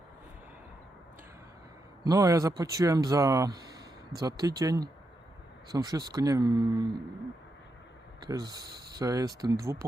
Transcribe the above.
No, ja zapłaciłem za tydzień. Są wszystko, nie wiem, to jest ten dwupokojowy.